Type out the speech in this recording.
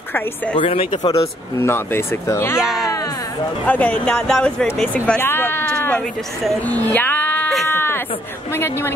Crisis. We're gonna make the photos not basic though. Yes. Okay, now that was very basic, but just what we just said. Yes. Oh my god, you want to